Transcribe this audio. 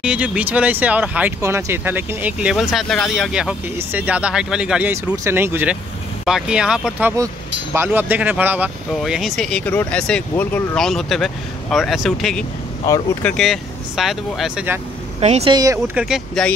ये जो बीच वाला इसे और हाइट पर होना चाहिए था, लेकिन एक लेवल शायद लगा दिया गया हो कि इससे ज़्यादा हाइट वाली गाड़ियाँ इस रूट से नहीं गुजरे। बाकी यहाँ पर थोड़ा बहुत बालू आप देख रहे हैं भरा हुआ, तो यहीं से एक रोड ऐसे गोल गोल राउंड होते हुए और ऐसे उठेगी और उठ करके शायद वो ऐसे जाए, कहीं से ये उठ करके जाएगी।